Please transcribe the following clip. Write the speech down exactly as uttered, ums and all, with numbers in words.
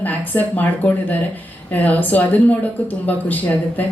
Accept ಮಾಡ್ಕೊಂಡಿದ್ದಾರೆ. So ಅದನ್ನ ನೋಡೋಕ್ಕೂ ತುಂಬಾ ಖುಷಿ ಆಗುತ್ತೆ.